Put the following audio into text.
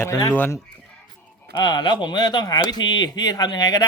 ดล้วน แล้วผมก็ต้องหาวิธีที่จะทำยังไงก็ได้